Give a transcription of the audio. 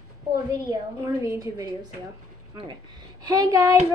Or video. One of the YouTube videos, yeah. Okay. Hey guys.